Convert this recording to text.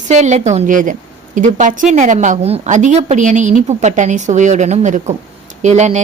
இஸ்ரேலில் தோன்றியது. இது பச்சை நிறமாகவும் அதிகப்படியான இனிப்பு பட்டாணி சுவையுடனும் இருக்கும். இதுல